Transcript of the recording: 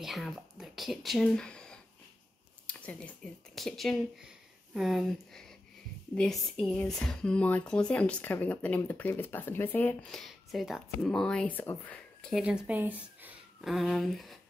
We have the kitchen. So this is the kitchen. This is my closet. I'm just covering up the name of the previous person who was here. So that's my sort of kitchen space.